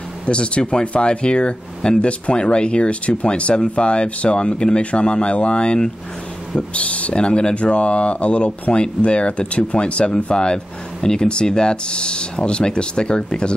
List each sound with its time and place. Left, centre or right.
0.3 s speech: left